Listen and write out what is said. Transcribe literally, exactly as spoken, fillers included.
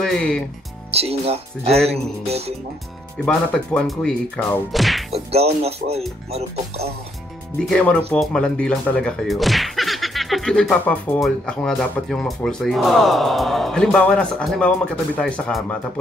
Eh. Sino? Si Jeremy. Ay, yung bebe mo. Iba natagpuan ko eh, ikaw. Pag ako na-fall, marupok ako. Hindi kayo marupok, malandi lang talaga kayo. Ba't kita ipapa-fall? Ako nga dapat yung ma-fall sa'yo. Halimbawa, nasa, halimbawa magkatabi tayo sa kama, tapos